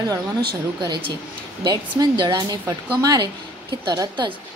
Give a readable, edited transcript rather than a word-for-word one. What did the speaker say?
દોડવાનું શરૂ કરે છે. બેટ્સમેન દડાને ફટકો મારે કે તરત જ.